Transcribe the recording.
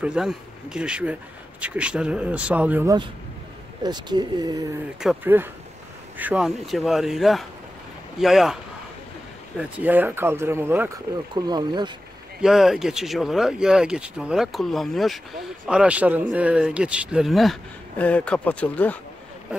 Köprüden giriş ve çıkışları sağlıyorlar. Eski köprü şu an itibarıyla yaya kaldırım olarak kullanılıyor. Yaya geçidi olarak kullanılıyor. Araçların geçişlerine kapatıldı.